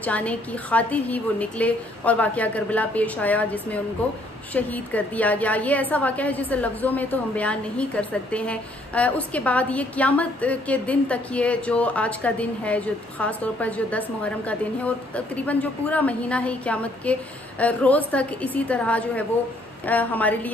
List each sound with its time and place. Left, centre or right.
0.0 s a woman's voice: centre